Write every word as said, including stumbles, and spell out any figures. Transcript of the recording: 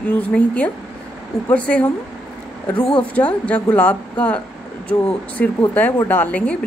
Use नहीं किया। ऊपर से हम रूह अफ़ज़ा या गुलाब का जो सिरप होता है वो डाल लेंगे।